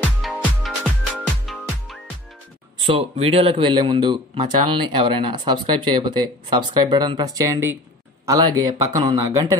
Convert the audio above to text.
So వీడియోలోకి వెళ్లే ముందు మా ఛానల్ని ఎవరైనా సబ్స్క్రైబ్ చేయకపోతే subscribe button press చేయండి. అలాగే పక్కన ఉన్న గంటని.